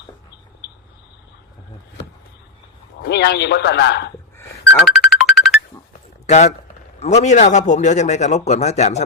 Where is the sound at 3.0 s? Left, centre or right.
Left.